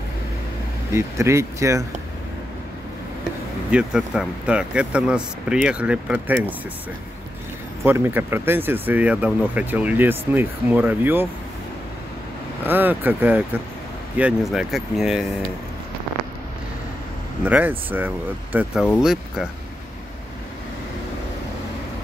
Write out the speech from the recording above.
И третья где-то там. Так, это нас приехали пратенсисы. Формика пратенсисы я давно хотел. Лесных муравьев. А какая... Я не знаю, как мне нравится вот эта улыбка.